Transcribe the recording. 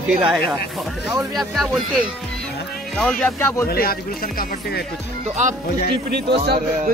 फिर आएगा। राहुल भी आप क्या बोलते? राहुल भी आप क्या बोलते? आज गुलशन का बर्थडे है कुछ तो आप टिप्पणी दो सब।